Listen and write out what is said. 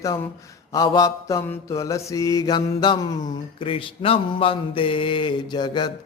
అవాప్తం తులసీగంధం కృష్ణం వందే జగద్.